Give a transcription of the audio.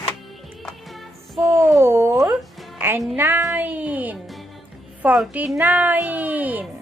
4 and 9, 49.